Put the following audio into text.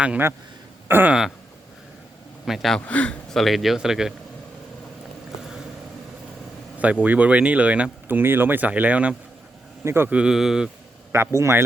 งนะ แม่เจ้า สเลดเยอะซะเหลือเกิน ใส่ปุ๋ยบริเวณนี้เลยนะ ตรงนี้เราไม่ใส่แล้วนะ นี่ก็คือปรับปรุงใหม่